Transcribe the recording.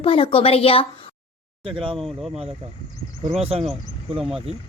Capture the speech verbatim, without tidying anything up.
కొమరయ్య. గ్రామంలో మాదొక కుర్మ సంఘం కులం మాది.